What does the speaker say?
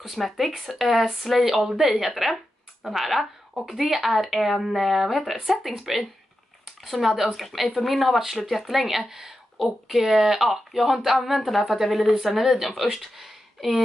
Cosmetics. Slay All Day heter det. Den här. Och det är en, vad heter det? Setting spray. Som jag hade önskat mig, för min har varit slut jättelänge. Och ja, jag har inte använt den här för att jag ville visa den i videon först.